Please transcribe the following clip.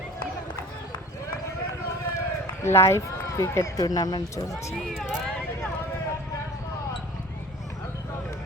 Live cricket tournament চলছে।